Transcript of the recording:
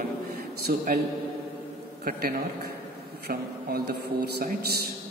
So I'll cut an arc from all the four sides.